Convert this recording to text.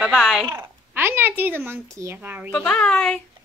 Bye-bye. I'd not do the monkey if I were you. Bye-bye.